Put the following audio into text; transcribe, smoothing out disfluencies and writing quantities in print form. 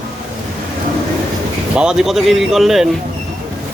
বাবাজি কত কি বিক্রি করলেন?